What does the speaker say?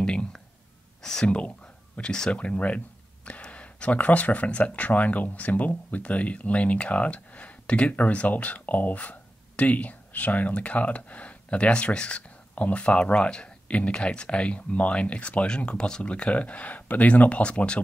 Symbol, which is circled in red. So I cross-reference that triangle symbol with the leaning card to get a result of D shown on the card. Now the asterisk on the far right indicates a mine explosion could possibly occur, but these are not possible until